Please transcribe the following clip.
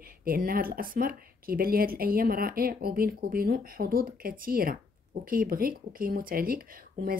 لأن هذا الأسمر كيبان لي هاد الأيام رائع وبينك وبينه حظوظ كثيرة، وكيبغيك وكيموت عليك. وما.